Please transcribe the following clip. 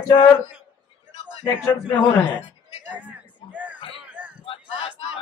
Sections में हो रहे हैं।